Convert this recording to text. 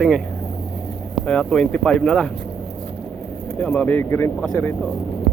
Eh. Kaya 25 na lang. Kaya may green pa kasi rito.